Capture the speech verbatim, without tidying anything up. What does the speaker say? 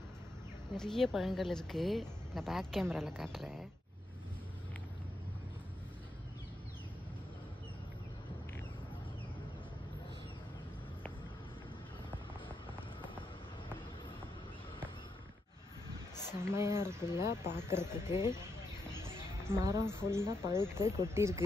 நிறைய பழங்கள் இருக்குது. நான் பேக் கேமராவில் காட்டுறேன். செமையாக இருக்குல்ல பார்க்குறதுக்கு. மரம் ஃபுல்லாக பழுத்து கொட்டியிருக்கு.